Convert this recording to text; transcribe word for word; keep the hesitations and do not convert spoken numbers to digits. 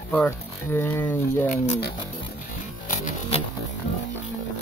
Partenjängit.